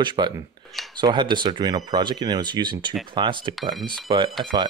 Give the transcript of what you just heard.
Pushbutton. So I had this Arduino project and it was using two plastic buttons, but I thought,